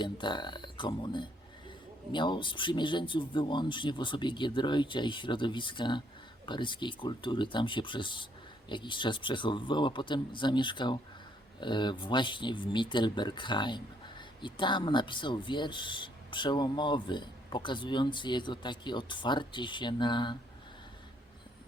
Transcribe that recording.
Święta komuny. Miał sprzymierzeńców wyłącznie w osobie Giedroycia i środowiska paryskiej kultury. Tam się przez jakiś czas przechowywał, a potem zamieszkał właśnie w Mittelbergheim. I tam napisał wiersz przełomowy, pokazujący jego takie otwarcie się na